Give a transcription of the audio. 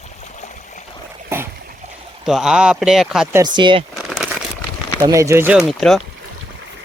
તો આ આપણે ખાતર છે, તમે જોજો મિત્રો.